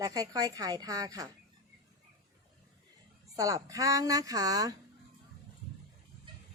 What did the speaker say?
และค่อยๆคลายท่าค่ะ สลับข้างนะคะ